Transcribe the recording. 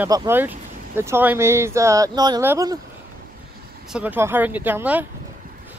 Up Road. The time is 9:11, so I'm going to try hurrying it down there.